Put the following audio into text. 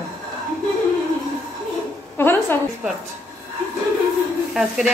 ମୋର ସବୁ ଏକ୍ସପର୍ଟ, ଖାସ କରି।